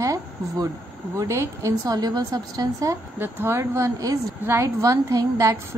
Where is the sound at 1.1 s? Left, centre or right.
Right.